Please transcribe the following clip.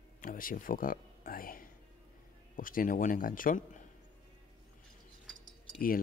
A ver si enfoca. Ahí. Pues tiene buen enganchón. Y en